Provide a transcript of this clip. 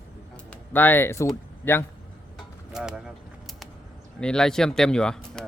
ได้สูตรยัง ได้แล้วครับ นี่ไล่เชื่อมเต็มอยู่เหรอ ใช่